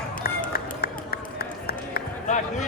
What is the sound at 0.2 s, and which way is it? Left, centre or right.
Run, left.